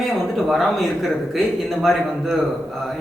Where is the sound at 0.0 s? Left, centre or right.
Centre.